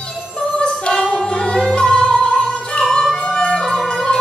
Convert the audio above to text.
多愁。